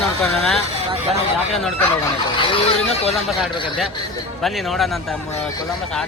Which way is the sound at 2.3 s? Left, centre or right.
Left.